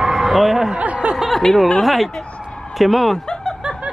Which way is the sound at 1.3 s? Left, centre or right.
Centre.